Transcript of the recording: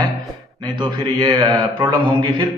नहीं तो फिर ये प्रॉब्लम होंगी फिर।